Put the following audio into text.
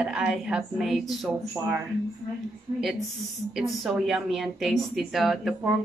I have made so far. It's so yummy and tasty. The pork.